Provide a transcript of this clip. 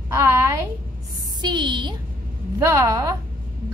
I see the